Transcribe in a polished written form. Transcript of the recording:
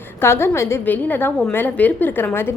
ககன் வந்து வெளியில தான் உன் மேலே வெறுப்பு இருக்கிற மாதிரி.